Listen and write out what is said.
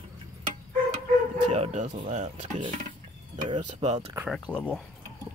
Let's see how it does on that. Let's get it there. It's about the correct level.